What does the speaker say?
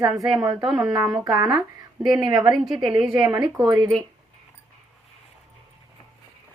సంశయములతో నున్నాము. కాన దీన్ని వివరించి తెలియజేయమని కోరిరి.